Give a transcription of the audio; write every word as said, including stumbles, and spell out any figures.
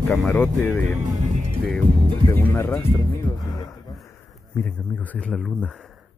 Camarote de, de, de un arrastre, amigos. Miren, amigos, es la luna.